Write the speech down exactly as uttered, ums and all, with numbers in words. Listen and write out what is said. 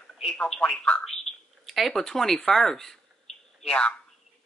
April twenty-first. April twenty-first? Yeah.